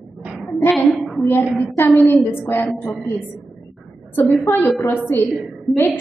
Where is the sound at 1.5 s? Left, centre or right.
Left.